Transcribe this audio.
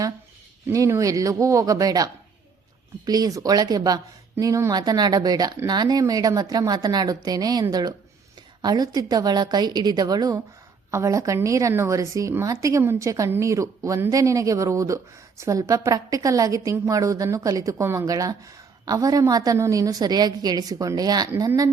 ನೀನು ಎಲ್ಲಿಗೂ ಹೋಗಬೇಡ. ಪ್ಲೀಸ್ ಒಳಗೆ ಬಾ. ನೀನು ಮಾತನಾಡಬೇಡ. ನಾನೇ ಮೇಡಮ್ ಹತ್ರ ಮಾತನಾಡುತ್ತೇನೆ ಎಂದಳು. ಅಳುತ್ತಿದ್ದವಳ ಕೈ ಹಿಡಿದವಳು ಅವಳ ಕಣ್ಣೀರನ್ನು ಒರೆಸಿ, ಮಾತಿಗೆ ಮುಂಚೆ ಕಣ್ಣೀರು ಒಂದೇ ನಿನಗೆ ಬರುವುದು. ಸ್ವಲ್ಪ ಪ್ರಾಕ್ಟಿಕಲ್ ಆಗಿ ಥಿಂಕ್ ಮಾಡುವುದನ್ನು ಕಲಿತುಕೋ ಮಂಗಳ. ಅವರ ಮಾತನ್ನು ನೀನು ಸರಿಯಾಗಿ ಕೇಳಿಸಿಕೊಂಡೆಯಾ? ನನ್ನನ್ನು.